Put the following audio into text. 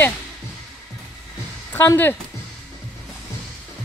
32.